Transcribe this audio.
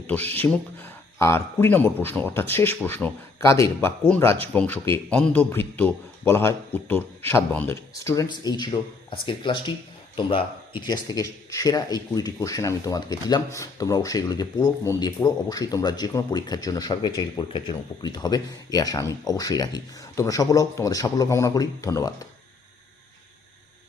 উত্তর সিমুক। আর 20 নম্বর প্রশ্ন অর্থাৎ শেষ প্রশ্ন, কাদের বা কোন রাজবংশকে অন্ধভৃত্য বলা হয়? উত্তর সাতবাহনদের। স্টুডেন্টস, এই ছিল আজকের ক্লাসটি। তোমরা ইতিহাস থেকে সেরা এই 20টি কোশ্চেন আমি তোমাদেরকে দিলাম। তোমরা অবশ্যই এগুলোকে পড়ো, মন দিয়ে পড়ো। অবশ্যই তোমরা যে কোনো পরীক্ষার জন্য, সরকারি চাকরি পরীক্ষার জন্য উপকৃত হবে, এ আশা আমি অবশ্যই রাখি। তোমরা সফল হোক, তোমাদের সাফল্য কামনা করি। ধন্যবাদ।